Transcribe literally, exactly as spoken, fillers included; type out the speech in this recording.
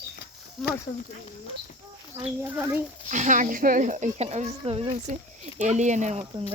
আমার ছবি তুলি। আমি আবার আগে এখানে ছবি তুলছি এলিয়েনের মতন।